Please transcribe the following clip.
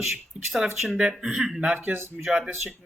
İki taraf için de merkez mücadelesi şeklinde.